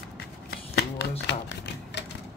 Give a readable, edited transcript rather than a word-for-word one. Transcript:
See what is happening.